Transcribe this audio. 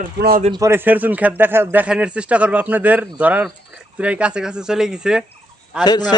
15 দিন পরে সেরসুন ক্ষেত দেখানোর চেষ্টা করবো আপনাদের। ধরার প্রায় কাছে কাছে চলে গেছে। আর।